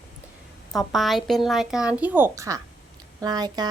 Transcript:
ต่อไปเป็นรายการที่ 6 ค่ะ รายกา